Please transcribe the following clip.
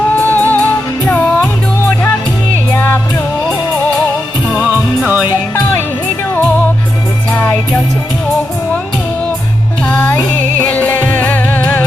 ลองดูถ้าพี่อยากรู้ หอมหน่อย จะต่อยให้ดู ผู้ชายเจ้าชู้หัวงูไปเลย